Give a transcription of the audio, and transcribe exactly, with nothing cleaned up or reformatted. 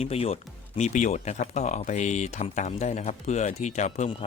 ประโยชน์มีประโยชน์นะครับ ก็เอาไปทำตามได้นะครับ เพื่อที่จะเพิ่มความ